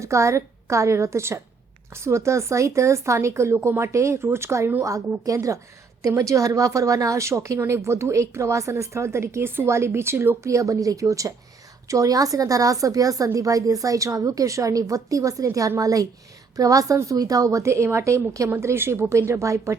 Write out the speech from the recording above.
સરકાર કાર્યરત છે. સુરત સહિત સ્થાનિક લોકો માટે રોજગારીનું આગવું કેન્દ્ર તેમજ હરવા ફરવાના શોખીનોને વધુ એક પ્રવાસન સ્થળ તરીકે સુવાલી બીચ લોકપ્રિય બની રહ્યો છે. 84ના ધારાસભ્ય સંદીપભાઈ દેસાઈએ જણાવ્યું કે શહેરની વધતી વસ્તીને ધ્યાનમાં લઈ પ્રવાસન સુવિધાઓ વધે એ માટે મુખ્યમંત્રી શ્રી ભૂપેન્દ્રભાઈ પટેલ.